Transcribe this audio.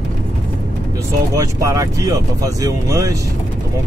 O pessoal gosta de parar aqui, ó, para fazer um lanche, tomar um